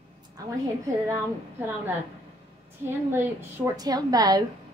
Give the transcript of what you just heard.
I went ahead and put on a 10 loop short-tailed bow.